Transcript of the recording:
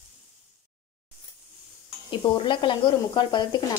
இப்போ உருளைக்கிழங்கு ஒரு முக்கால் பதத்துக்கு.